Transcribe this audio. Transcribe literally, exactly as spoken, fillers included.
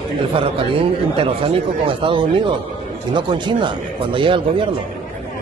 El ferrocarril interoceánico con Estados Unidos y no con China, cuando llega el gobierno.